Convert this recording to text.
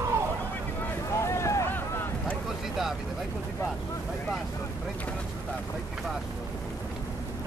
Vai così, Davide, vai così basso, vai basso, riprendi velocità, stai più basso.